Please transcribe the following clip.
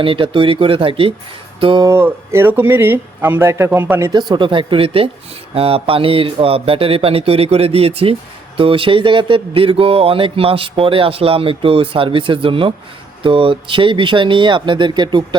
পানিটা তৈরি করে থাকি। তো এরকমেরই আমরা একটা কোম্পানিতে, ছোট ফ্যাক্টরিতে পানির ব্যাটারি পানি তৈরি করে দিয়েছি। তো সেই জায়গাতে দীর্ঘ অনেক মাস পরে আসলাম একটু সার্ভিসের জন্য। তো সেই বিষয় নিয়ে আপনাদেরকে টুকটাক।